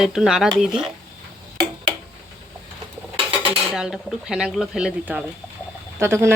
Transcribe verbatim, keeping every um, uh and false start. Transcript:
একটু নাড়া দিয়ে দিই, ডালটা ফুটুক, ফেনাগুলো ফেলে দিতে হবে ততক্ষণ।